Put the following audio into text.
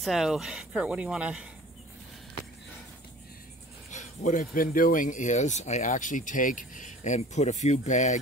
So, Kurt, what do you want to... What I've been doing is I actually take and put a few bags.